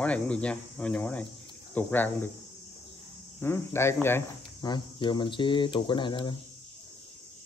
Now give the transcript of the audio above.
Này cũng được nha, nhỏ nhỏ này tuột ra cũng được. Ừ, đây cũng vậy. Rồi, giờ mình sẽ tuột cái này ra đây.